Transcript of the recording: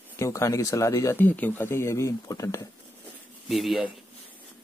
क्यों खाने की सलाह दी जाती है, क्यों खाते हैं, यह भी इम्पोर्टेंट है। VVI।